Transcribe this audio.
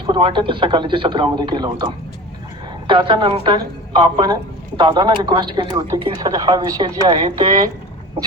पुरवठा ते सकाळच्या सत्रामध्ये केला होता. त्याच्यानंतर आपण दादांना रिक्वेस्ट केली होती की सर, हा विषय जे आहे ते.